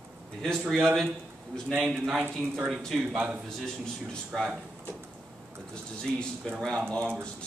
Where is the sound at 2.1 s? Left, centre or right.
Right.